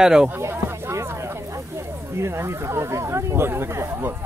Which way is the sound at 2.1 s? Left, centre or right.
Right.